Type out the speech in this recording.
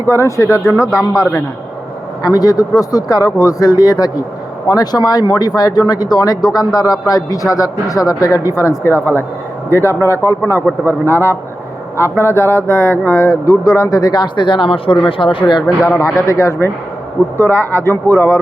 করেন সেটার জন্য দাম বাড়বে না। আমি যেহেতু প্রস্তুতকারক, হোলসেল দিয়ে থাকি, অনেক সময় মডিফাইয়ের জন্য কিন্তু অনেক দোকানদাররা প্রায় 20,000 30,000 টাকার ডিফারেন্স করে ফেলায়, যেটা আপনারা কল্পনাও করতে পারবেন। আর আপনারা যারা দূর দূরান্ত থেকে আসতে চান আমার শোরুমে সরাসরি আসবেন। যারা ঢাকা থেকে আসবেন, উত্তরা আজমপুর ওভার।